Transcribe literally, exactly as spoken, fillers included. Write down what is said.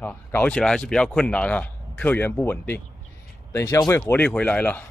啊，搞起来还是比较困难啊，客源不稳定。等消费活力回来了。